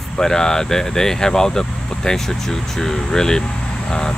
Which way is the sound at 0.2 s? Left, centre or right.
Centre.